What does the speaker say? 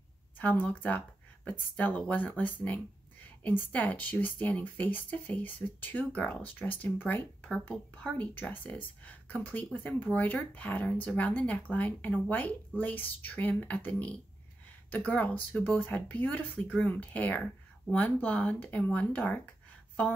Tom looked up, but Stella wasn't listening. Instead, she was standing face to face with two girls dressed in bright purple party dresses, complete with embroidered patterns around the neckline and a white lace trim at the knee. The girls, who both had beautifully groomed hair, one blonde and one dark, falling